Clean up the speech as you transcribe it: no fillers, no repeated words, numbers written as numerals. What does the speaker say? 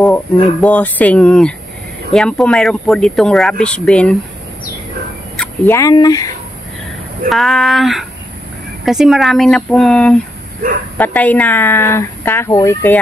Ni Bossing. Yan po, mayroon po ditong rubbish bin. Yan. Kasi marami na pong patay na kahoy, kaya.